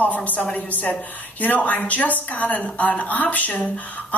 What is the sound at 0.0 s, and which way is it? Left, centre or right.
Speech, left.